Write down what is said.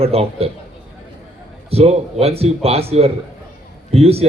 Doctor. So once you pass your PUC.